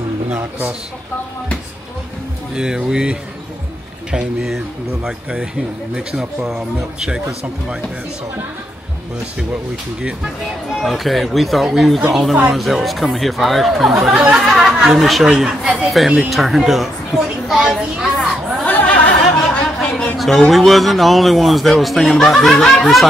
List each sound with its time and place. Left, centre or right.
2.5 s speech: centre
10.7 s a man's voice: centre
18.7 s a sound: centre
20.2 s a man's voice: centre